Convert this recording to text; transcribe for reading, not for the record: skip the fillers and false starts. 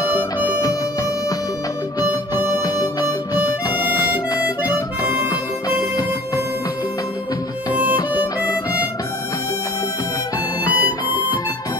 (no speech)